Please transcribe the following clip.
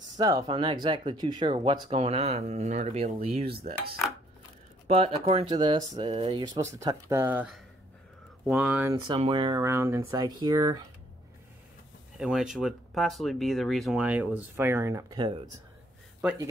Itself, I'm not exactly too sure what's going on in order to be able to use this. But according to this, you're supposed to tuck the wand somewhere around inside here, in which would possibly be the reason why it was firing up codes. But you